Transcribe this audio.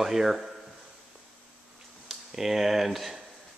Here, and